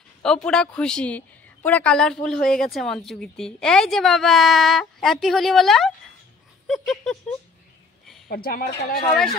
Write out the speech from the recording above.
ও পুরা খুশি, পুরা কালারফুল হয়ে গেছে মঞ্চগীতি। এই যে বাবা, হ্যাপি হোলি বলো। জামার কালার। সবাই।